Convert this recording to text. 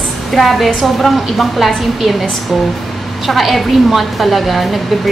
Grabe, sobrang ibang klase yung PMS ko. Tsaka every month talaga, nagbe-break.